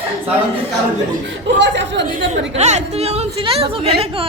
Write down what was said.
সালাম কালো দিদি। ও সবসময় দুই নম্বরই করে। হ্যাঁ, তুমি এমন ছিলে চোখে দেখো।